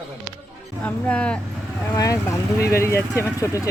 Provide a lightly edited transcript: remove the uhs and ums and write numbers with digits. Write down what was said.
আমরা আমার এক বান্ধবীর বাড়ি যাচ্ছি, আমার ছোটো ছেলে।